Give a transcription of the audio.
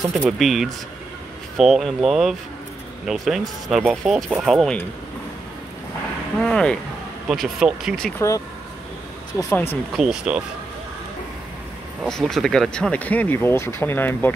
Something with beads. Fall in love. No thanks. It's not about fall, it's about Halloween. All right. Bunch of felt cutesy crap. Let's go find some cool stuff. Also looks like they got a ton of candy bowls for 29 bucks.